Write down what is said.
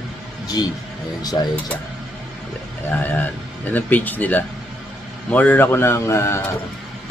G. Ayan siya, ayan siya. Ayan, ayan. Yan ang page nila. Order ako ng